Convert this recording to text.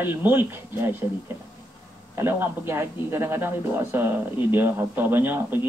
Mulk la syarika lak. Kalau orang pergi haji, kadang-kadang dia duk rasa dia harta banyak pergi.